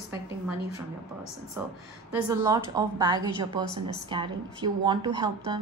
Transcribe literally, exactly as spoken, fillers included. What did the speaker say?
Expecting money from your person. So there's a lot of baggage your person is carrying. If you want to help them,